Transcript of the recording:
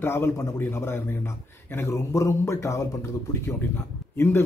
travel பண்ணக்கூடிய நபராக இருந்தீங்கன்னா, எனக்கு ரொம்ப ரொம்ப ட்ராவல் பண்ணுறது பிடிக்கும் அப்படின்னா இந்த